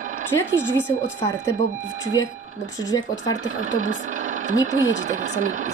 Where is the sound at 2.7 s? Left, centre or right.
Centre.